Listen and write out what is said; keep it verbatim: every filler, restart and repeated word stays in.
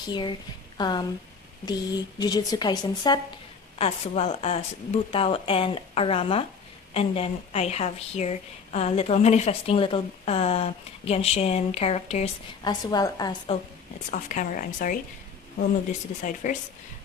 Here, um, the Jujutsu Kaisen set, as well as Butao and Arama. And then I have here uh, little manifesting little uh, Genshin characters, as well as, oh, it's off camera, I'm sorry. We'll move this to the side first.